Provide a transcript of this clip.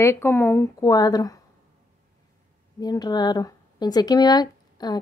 Como un cuadro. Bien raro. Pensé que me iba a